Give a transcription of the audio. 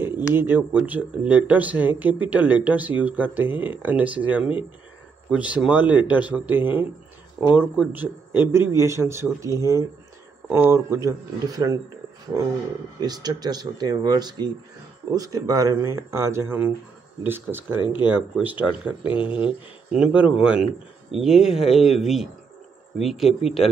ये जो कुछ लेटर्स हैं, capital letters use करते हैं एनेस्थीसिया में, कुछ स्मॉल लेटर्स होते हैं और कुछ एब्रीविएशंस होती हैं और कुछ डिफरेंट स्ट्रक्चर्स होते हैं वर्ड्स की, उसके बारे में आज हम डिस्कस करेंगे। आपको स्टार्ट करते हैं। नंबर 1 ये है we capital.